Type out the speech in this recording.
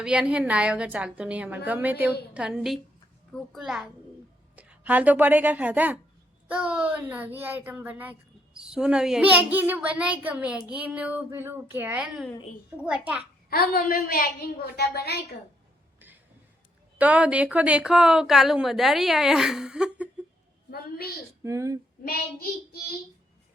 અભિયાન હે નાય વગર ચાલતું નહીં અમારે, ગમે તેવું ઠંડી. ભૂખ લાગી. હાલ તો પડેકા ખાધા. તો નવી આઈટમ બનાવી. શું નવી આઈટમ? મેગી નું બનાવી કે મેગી નું પેલું કહેવાય ને ઈ. ગોટા. હા મમ્મી, મેગી ગોટા બનાવી કે. તો દેખો દેખો, કાલુ મદારી આયા. મમ્મી. મેગી કી.